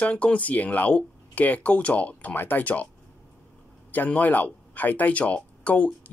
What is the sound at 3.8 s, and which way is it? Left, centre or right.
Speech, left.